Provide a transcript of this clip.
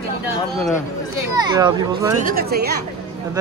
I'm gonna get out of people's way. And